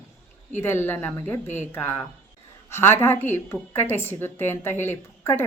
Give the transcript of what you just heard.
ಇದೆಲ್ಲ ನಮಗೆ ಬೇಕಾ? ಹಾಗಾಗಿ ಪುಕ್ಕಟೆ ಸಿಗುತ್ತೆ ಅಂತ ಹೇಳಿ ಪುಕ್ಕಟೆ.